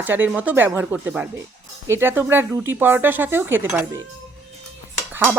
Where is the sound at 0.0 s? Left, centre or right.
Right.